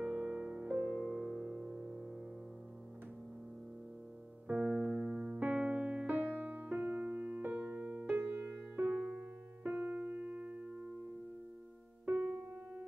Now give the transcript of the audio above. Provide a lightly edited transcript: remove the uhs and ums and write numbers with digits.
(no speech)